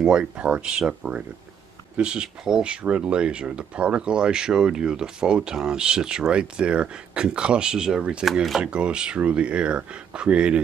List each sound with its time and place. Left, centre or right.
0.0 s speech: centre
8.3 s speech: centre
8.6 s speech: centre